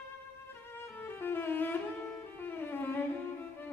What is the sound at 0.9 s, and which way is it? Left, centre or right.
Music, left.